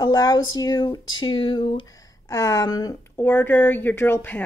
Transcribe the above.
Allows you to order your drill pen.